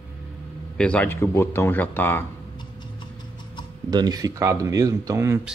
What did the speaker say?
Apesar de que o botão já tá danificado mesmo, então não